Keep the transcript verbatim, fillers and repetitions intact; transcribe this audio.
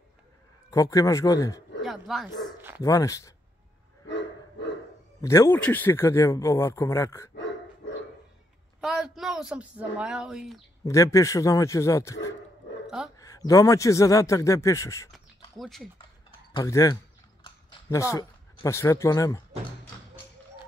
Koliko imaš godina? Ja, dvanaest. dvanaest. Gde učiš ti kad je ovako mrak? Pa, mnogo sam se zamajao i... Gde pišeš domaći zadatak? A? Domaći zadatak gde pišeš? Kući. Pa gde? Na sve... Pa svetlo nema.